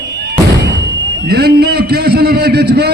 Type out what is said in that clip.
ఎన్నో కేసులు పెట్టించుకో.